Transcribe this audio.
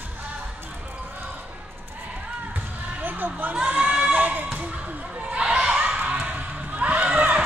Where's the one people? Where the two people?